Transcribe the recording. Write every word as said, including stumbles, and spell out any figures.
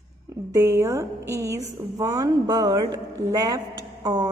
There is one bird left on.